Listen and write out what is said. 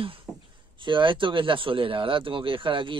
Lleva esto que es la solera, ¿verdad? Tengo que dejar aquí.